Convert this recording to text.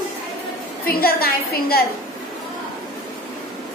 Finger कहाँ है? Finger.